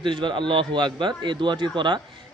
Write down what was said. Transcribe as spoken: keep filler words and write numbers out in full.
বার আল্লাহু আকবার, এই দোয়াটি পড়া।